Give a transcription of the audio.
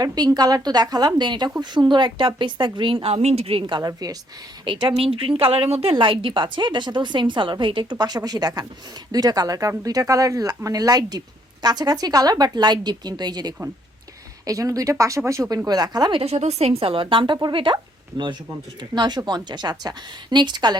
Pink colour তো দেখালাম, দেন এটা খুব সুন্দর একটা পেস্তা green, mint green colour viewers. এটা মিন্ট গ্রিন কালারের মধ্যে লাইট ডিপ আছে, এটার সাথেও সেম কালার। ভাই, এটা একটু পাশাপাশি দেখান দুইটা কালার, কারণ দুইটা কালার মানে লাইট ডিপ, কাছাকাছি colour but light deep কিন্তু। এই যে দেখুন, এই জন্য দুইটা পাশাপাশি ওপেন করে দেখালাম। এটার সাথেও সেম সালোয়ার। দামটা পড়বে এটা 950 টাকা। 950। আচ্ছা, নেক্সট কালার।